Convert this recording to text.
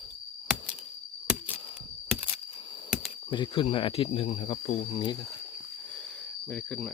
ไม่ได้ขึ้นมาอาทิตย์หนึ่งนะครับภูตรงนี้นะครับ ไม่ได้ขึ้นมา